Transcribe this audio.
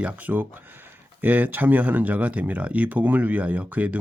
약속에 참여하는 자가 됨이라. 이 복음을 위하여 그의